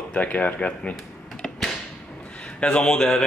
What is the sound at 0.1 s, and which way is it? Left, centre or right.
Speech, left.